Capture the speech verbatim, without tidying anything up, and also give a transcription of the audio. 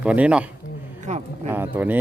ตัวนี้เนาะ ครับ อ่าตัวนี้